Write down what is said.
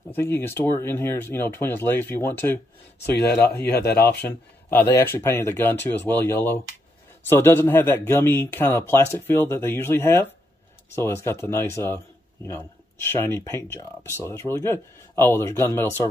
I think you can store it in here, you know, between his legs if you want to. So you have that option. They actually painted the gun too as well, yellow. So it doesn't have that gummy kind of plastic feel that they usually have. So it's got the nice, you know, shiny paint job. So that's really good. Oh, well, there's gunmetal.